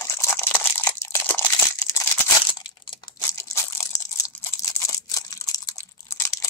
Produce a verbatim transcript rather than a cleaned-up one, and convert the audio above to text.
(no speech)